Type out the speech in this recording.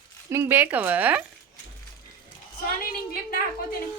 ನಿಂಗೆ ಬೇಕವ? ಸೋನಿ, ನಿಂಗೆ ಕ್ಲಿಪ್ ನಾ ಹಾಕೋತೀನಿ.